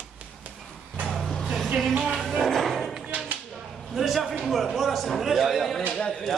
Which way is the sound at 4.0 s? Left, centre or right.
Centre.